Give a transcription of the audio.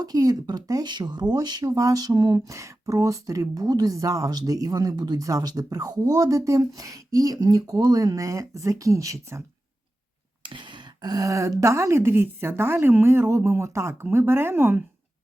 Про те, що гроші у вашому просторі будуть завжди, і вони будуть завжди приходити і ніколи не закінчаться. Далі, дивіться, далі ми робимо так. Ми беремо.